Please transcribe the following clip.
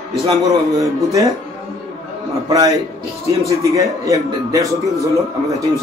ইসলামপুর বুথে প্রায় টিএমসি থেকে 150 থেকে 200 লোক আমাদের টিএমসি।